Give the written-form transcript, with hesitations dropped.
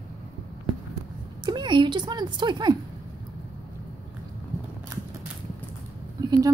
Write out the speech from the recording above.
Come here, you just wanted this toy. Come here. You can jump.